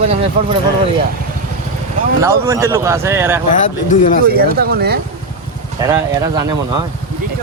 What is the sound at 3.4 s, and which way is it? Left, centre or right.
Speech, left.